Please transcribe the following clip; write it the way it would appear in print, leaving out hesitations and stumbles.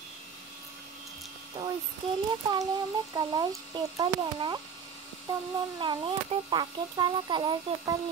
तो इसके लिए पहले हमें कलर पेपर लेना है। तो मैंने यहाँ पे पैकेट वाला कलर पेपर।